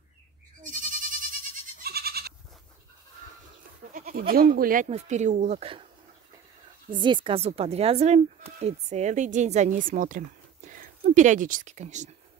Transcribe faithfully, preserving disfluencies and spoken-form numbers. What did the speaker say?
Идем гулять мы в переулок. Здесь козу подвязываем и целый день за ней смотрим. Ну, периодически, конечно.